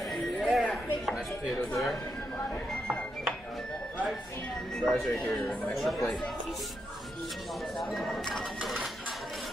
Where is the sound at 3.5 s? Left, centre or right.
Centre.